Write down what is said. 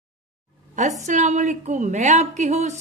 अस्सलाम वालेकुम, मैं आपकी होस्ट।